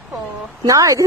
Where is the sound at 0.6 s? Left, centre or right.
Right.